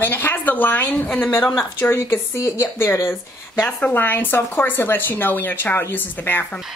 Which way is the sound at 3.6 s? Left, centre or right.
Centre.